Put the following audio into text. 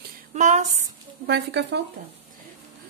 Mas vai ficar faltando.